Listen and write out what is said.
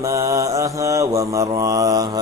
ماءها ومرعاها.